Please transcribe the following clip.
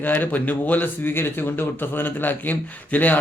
പൊന്നുപോലെ സ്വീകരിച്ചുകൊണ്ട് വൃദ്ധസദനത്തിലാക്കിയും ചില.